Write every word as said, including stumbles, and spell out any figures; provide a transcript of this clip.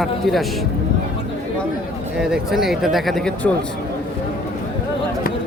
তিরাশি। এই দেখছেন, এইটা দেখা দেখে চলছে।